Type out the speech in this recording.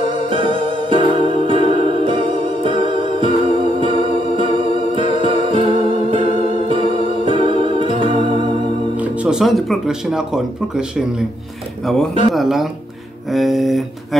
So sonke progression yakhona, progression le, yabo, la.